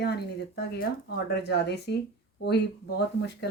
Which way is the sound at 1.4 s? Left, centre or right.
Left.